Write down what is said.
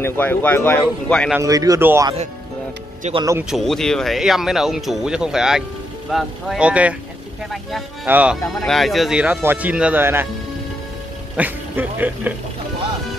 Gọi là người đưa đò thôi. Chứ còn ông chủ thì phải em mới là ông chủ chứ không phải anh. Vâng, thôi ok. Em xin phép anh nhé. Này chưa gì đã thò chim ra rồi này.